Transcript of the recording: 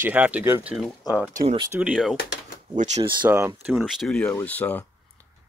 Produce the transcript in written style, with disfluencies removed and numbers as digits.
You have to go to TunerStudio, which is TunerStudio is.